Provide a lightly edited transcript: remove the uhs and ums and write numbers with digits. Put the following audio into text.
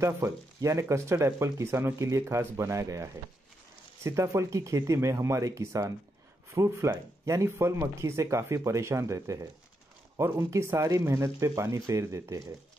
सीताफल यानी custard Apple किसानों के लिए खास बनाया गया है। सीताफल की खेती में हमारे किसान फ्रूट फ्लाई यानी फल मक्खी से काफ़ी परेशान रहते हैं और उनकी सारी मेहनत पे पानी फेर देते हैं।